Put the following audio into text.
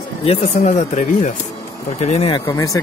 Y estas son las atrevidas, porque vienen a comerse.